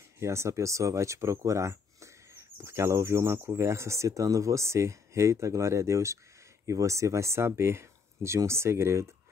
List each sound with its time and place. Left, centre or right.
0.2 s speech: right